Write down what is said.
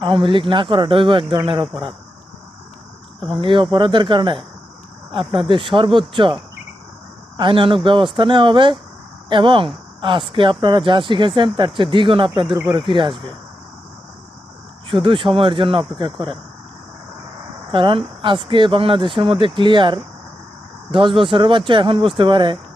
আওয়ামী লীগ না করাটাই এক ধরনের অপরাধ, এবং এই অপরাধের কারণে আপনাদের সর্বোচ্চ আইনানুগ ব্যবস্থা নেওয়া হবে এবং আজকে আপনারা যা শিখেছেন তার চেয়ে দ্বিগুণ আপনাদের উপরে ফিরে আসবে। শুধু সময়ের জন্য অপেক্ষা করেন, কারণ আজকে বাংলাদেশের মধ্যে ক্লিয়ার 10 বছরের বাচ্চা এখন বুঝতে পারে।